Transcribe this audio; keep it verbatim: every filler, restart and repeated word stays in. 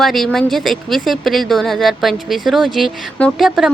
म्हणजेच एकवीस एप्रिल दोन हजार पंचवीस रोजी मोठ्या प्रमाणात.